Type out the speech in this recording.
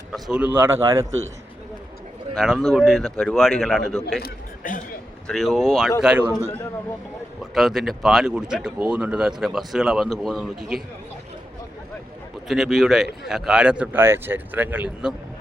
റസൂലുള്ളാഹിയുടെ കാലത്ത് നടന്നുകൊണ്ടിരുന്ന പരിപാടികളാണ് ഇതൊക്കെ. എത്രയോ ആൾക്കാർ വന്ന് ഒട്ടകത്തിന്റെ പാല് കുടിച്ചിട്ട് പോകുന്നുണ്ട്. എത്ര ബസ്സുകളാണ് വന്ന് പോകുന്നത് നോക്കിക്കേ. മുത്തുനബിയുടെ ആ കാലത്തുണ്ടായ ചരിത്രങ്ങൾ ഇന്നും.